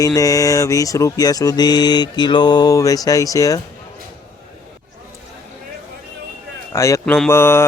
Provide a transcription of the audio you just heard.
ને 20 રૂપિયા સુધી કિલો વેચાય છે. આ એક નંબર.